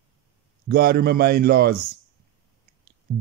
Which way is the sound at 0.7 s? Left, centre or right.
Right.